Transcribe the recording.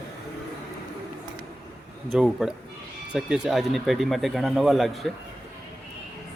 જોવું પડે. શક્ય છે આજની પેઢી માટે ઘણા નવા લાગશે.